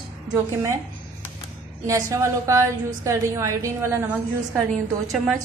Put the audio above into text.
जो कि मैं नेशनल वालों का यूज़ कर रही हूँ, आयोडीन वाला नमक यूज़ कर रही हूँ 2 चम्मच।